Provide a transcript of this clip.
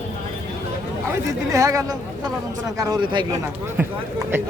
আমি দিয়ে দিলে হয়ে গেল, জ্বালা যন্ত্রণা কারো থাকলো না।